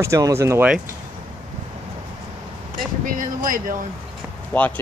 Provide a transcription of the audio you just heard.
Dylan was in the way. Thanks for being in the way, Dylan. Watch it.